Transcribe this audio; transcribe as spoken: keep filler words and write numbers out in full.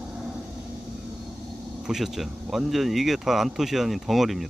보셨죠? 완전 이게 다 안토시아닌 덩어리입니다.